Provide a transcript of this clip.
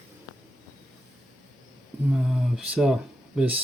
Весь.